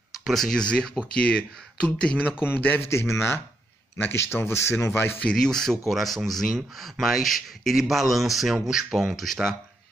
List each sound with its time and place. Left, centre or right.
0.2 s a man's voice: centre; by 2.9 s left
2.9 s speech: left
5.2 s speech: centre